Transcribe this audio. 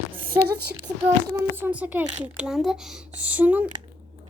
Sarı çıktı gördüm ama sonra tekrar kilitlendi. Şunun.